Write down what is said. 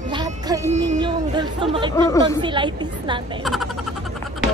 Lahat kainin nyo hanggang sumakit yung tonsillitis natin.